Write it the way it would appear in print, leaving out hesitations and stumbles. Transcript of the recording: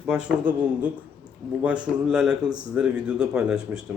Başvuruda bulunduk. Bu başvuruyla alakalı sizlere videoda paylaşmıştım.